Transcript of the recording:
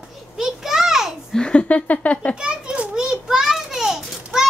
Because you we bought it.